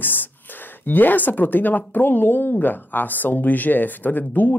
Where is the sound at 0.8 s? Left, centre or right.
Left.